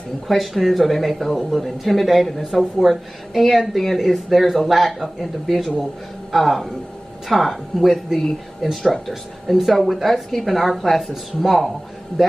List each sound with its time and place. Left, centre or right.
0.3 s speech: centre